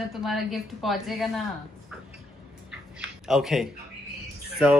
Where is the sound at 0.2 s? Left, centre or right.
Centre.